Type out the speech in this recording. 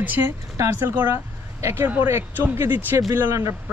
Tassel করা, একের পর এক চমকে দিচ্ছে বিলাল।